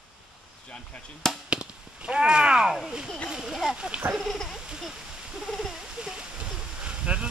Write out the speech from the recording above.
This is John Ketchen. Ow! That